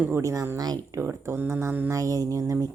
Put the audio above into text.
കൂടി നന്നായി ഇട്ട് കൊടുത്ത് ഒന്ന് നന്നായി അതിനെ ഒന്ന് മിക്സ്.